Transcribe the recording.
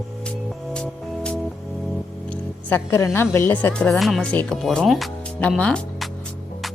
சர்க்கரைனா வெள்ளை சர்க்கரை தான் நம்ம சேர்க்க போகிறோம். நம்ம.